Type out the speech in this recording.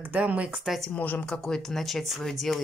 Когда мы, кстати, можем какое-то начать свое дело.